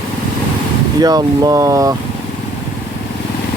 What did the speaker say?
ইয়া আল্লাহ।